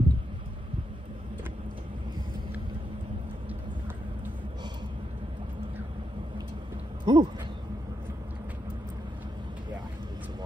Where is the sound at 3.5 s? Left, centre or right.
Centre.